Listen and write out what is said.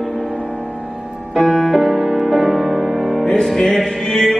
Is if you.